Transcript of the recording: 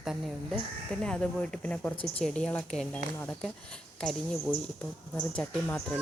തന്നെയുണ്ട്. പിന്നെ അത് പോയിട്ട് പിന്നെ കുറച്ച് ചെടികളൊക്കെ ഉണ്ടായിരുന്നു, അതൊക്കെ കരിഞ്ഞു പോയി. ഇപ്പം വെറും ചട്ടി മാത്രമേ ഉള്ളൂ.